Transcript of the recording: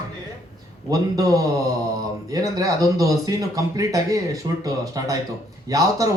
ಒಂದು ಏನಂದ್ರೆ, ಅದೊಂದು ಸೀನು ಕಂಪ್ಲೀಟ್ ಆಗಿ ಶೂಟ್ ಸ್ಟಾರ್ಟ್ ಆಯ್ತು. ಯಾವ ತರ.